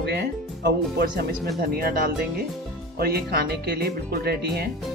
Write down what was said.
गए हैं। अब ऊपर से हम इसमें धनिया डाल देंगे और ये खाने के लिए बिल्कुल रेडी हैं।